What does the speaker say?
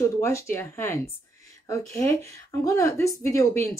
Should wash their hands. Okay, this video will be in